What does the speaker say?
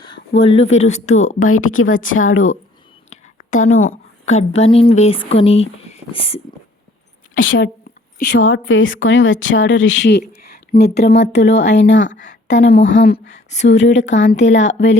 ఒళ్ళు విరుస్తూ బయటికి వచ్చాడు. తను కట్ బనీన్ వేసుకొని షార్ట్ వేసుకొని వచ్చాడు రిషి. నిద్రమత్తులో అయినా తన మొహం సూర్యుడి కాంతిలా.